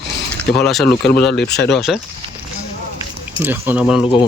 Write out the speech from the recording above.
এইফালে আছে লোকেল বজাৰ, লেফ্ট ছাইডো আছে। এখন আপোনালোকক।